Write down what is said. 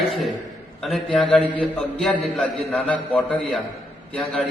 છે અને ત્યાં ગાડી જે 11 જેટલા જે નાના કોટરિયા ત્યાં ગાડી.